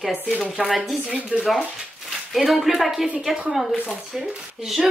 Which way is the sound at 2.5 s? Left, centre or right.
Centre.